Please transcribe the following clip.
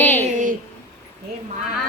હે.